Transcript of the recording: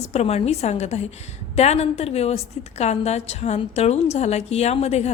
प्रमाण मी सांगत आहे. त्यानंतर व्यवस्थित कांदा छान तळून झाला की यामध्ये.